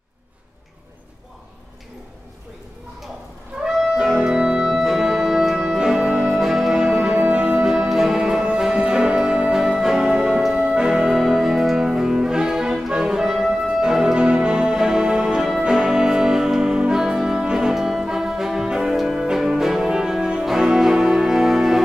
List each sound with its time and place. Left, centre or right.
3.6 s music: centre
7.6 s music: centre